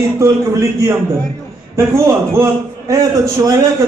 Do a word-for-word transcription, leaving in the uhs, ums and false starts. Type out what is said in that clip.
Только в легендах. Так вот, вот этот человек.